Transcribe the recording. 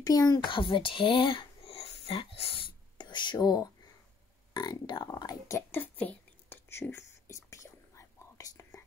Be uncovered here, that's for sure. And I get the feeling the truth is beyond my wildest imagination.